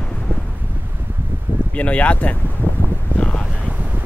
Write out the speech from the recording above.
Vi annoiate? No, dai.